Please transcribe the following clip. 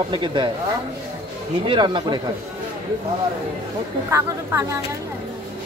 আপনাকে দেয়, নিজেই রান্না করে খায়। কাগজে পানি আনে।